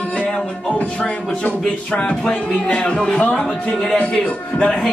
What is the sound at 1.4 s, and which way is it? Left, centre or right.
Music, left.